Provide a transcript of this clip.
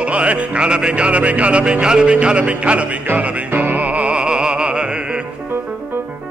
By, galloping, galloping, galloping, galloping, galloping, galloping, galloping by.